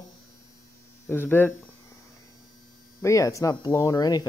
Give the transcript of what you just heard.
There's a bit, but yeah, it's not blown or anything.